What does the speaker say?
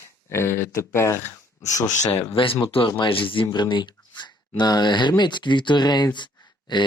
Тепер, що ще? Весь мотор майже зібраний на герметик Victor Reinz.